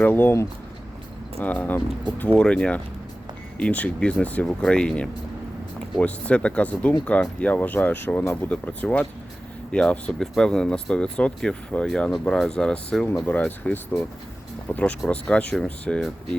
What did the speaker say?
Джерелом утворення інших бізнесів в Україні. Ось це така задумка. Я вважаю, що вона буде працювати. Я в собі впевнений на 100%. Я набираю зараз сил, набираю хисту, потрошку розкачуємося. І